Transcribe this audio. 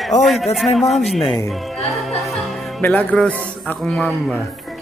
Oh, that's my mom's name. Milagros, akong mama.